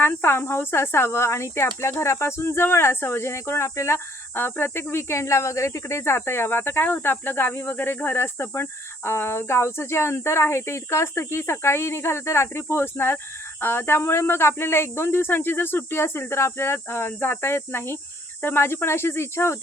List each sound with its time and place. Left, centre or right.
0.0 s speech: left